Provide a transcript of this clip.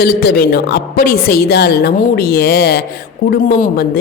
செலுத்த வேண்டும். அப்படி செய்தால் நம்முடைய குடும்பம்.